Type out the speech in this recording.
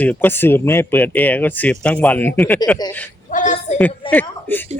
สืบก็สืบไงเปิดแอร์ก็สืบทั้งวัน ว่าเราสืบแล้ว